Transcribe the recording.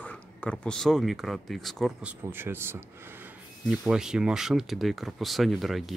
корпусов, микро ATX корпус, получается неплохие машинки, да и корпуса недорогие.